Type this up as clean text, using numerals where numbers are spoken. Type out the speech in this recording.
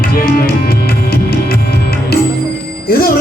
ಜನನಿ. ಇದು.